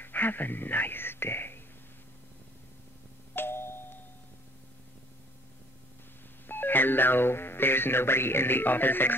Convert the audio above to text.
Have a nice day. Hello, there's nobody in the office.